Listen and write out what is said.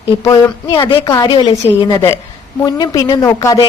ഇപ്പോഴും നീ അതേ കാര്യമല്ലേ ചെയ്യുന്നത്? മുന്നും പിന്നും നോക്കാതെ.